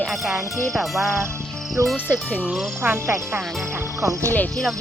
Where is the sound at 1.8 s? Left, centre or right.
Right.